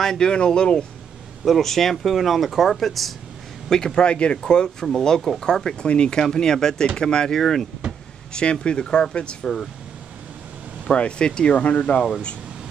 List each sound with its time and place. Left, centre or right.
0.0 s speech: centre
1.4 s speech: centre
3.7 s speech: centre
4.4 s speech: centre
7.3 s speech: centre
8.3 s speech: left
10.9 s speech: left
11.5 s speech: left